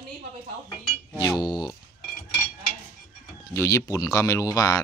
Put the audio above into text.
อยู่ญี่ปุ่นก็ไม่รู้ว่า